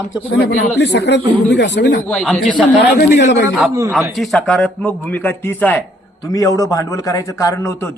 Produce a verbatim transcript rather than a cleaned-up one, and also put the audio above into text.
नाही, पण आपली सकारात्मक भूमिका असावी ना. आमची मार्ग निघाला पाहिजे. आम- आमची सकारात्मक भूमिका तीच आहे. तुम्ही एवढं भांडवल करायचं कारण नव्हतं.